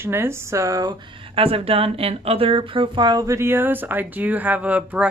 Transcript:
Is. So as I've done in other profile videos, I do have a brush.